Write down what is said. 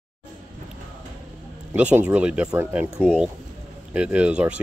This one's really different and cool. It is our